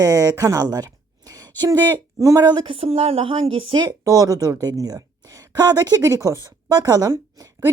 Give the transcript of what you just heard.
kanalları. Şimdi numaralı kısımlarla hangisi doğrudur deniliyor. K'daki glikoz. Bakalım.